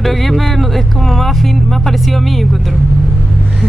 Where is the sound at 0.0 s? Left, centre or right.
Centre.